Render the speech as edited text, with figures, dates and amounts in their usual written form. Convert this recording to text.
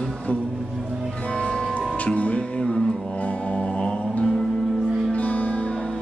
To wear on.